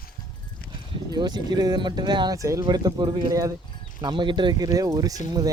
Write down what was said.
யோசிக்கிறது மட்டும்தான், ஆனால் செயல்படுத்த போகிறது கிடையாது. நம்மக்கிட்ட இருக்கிறதே ஒரு சிம்மு தான்.